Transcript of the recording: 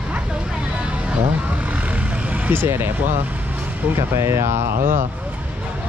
Đó. Chiếc xe đẹp quá ha. Uống cà phê ở.